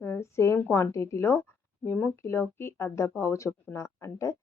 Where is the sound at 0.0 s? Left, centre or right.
Left.